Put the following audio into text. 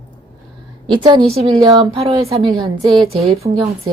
2021년 8월 3일 현재 제일풍경채